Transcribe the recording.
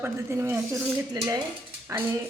पद्धतीने मी ह्या चिरून घेतलेले आहे आणि.